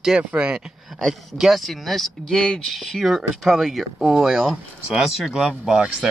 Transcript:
Different. I'm guessing this gauge here is probably your oil. So that's your glove box there.